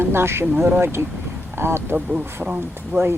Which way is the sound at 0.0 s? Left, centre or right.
Right.